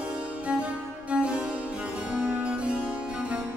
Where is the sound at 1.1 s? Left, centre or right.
Right.